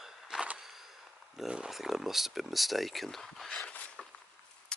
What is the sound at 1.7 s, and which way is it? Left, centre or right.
Speech, centre.